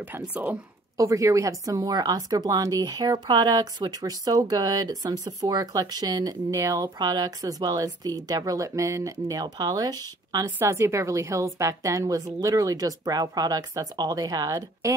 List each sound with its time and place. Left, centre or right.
0.0 s speech: right
0.9 s speech: right
2.8 s speech: right
6.5 s speech: right
10.6 s a woman's voice: right